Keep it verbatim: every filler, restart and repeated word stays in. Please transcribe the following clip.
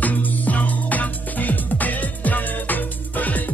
(no speech)